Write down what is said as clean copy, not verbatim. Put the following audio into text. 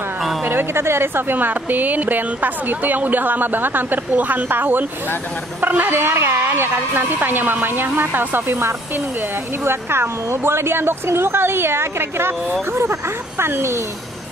By the way, kita tuh dari Sophie Martin, brand tas gitu yang udah lama banget, hampir puluhan tahun. Pernah dengar kan? Ya kan? Nanti tanya mamanya, "Ma, tahu Sophie Martin nggak?" Ini buat kamu. Boleh di unboxing dulu kali ya. Kira-kira kamu dapat apa nih?